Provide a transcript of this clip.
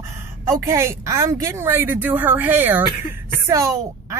Okay, I'm getting ready to do her hair. So I